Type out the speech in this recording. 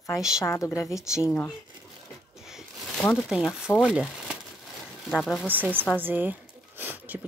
Faixado, gravetinho, ó. Quando tem a folha, dá pra vocês fazer tipo